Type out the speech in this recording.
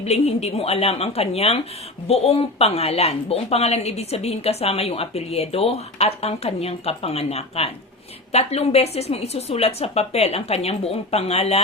Hindi mo alam ang kanyang buong pangalan. Buong pangalan, ibig sabihin kasama yung apelyido at ang kanyang kapanganakan. Tatlong beses mong isusulat sa papel ang kanyang buong pangalan.